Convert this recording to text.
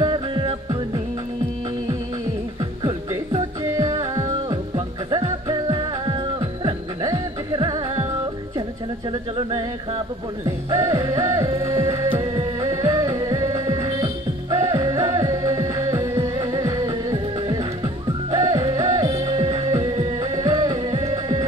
अपनी खुल के सोचे आओ, पंख जरा फैलाओ, रंग नए बिखराओ, चलो चलो चलो चलो नए ख्वाब बुन ले।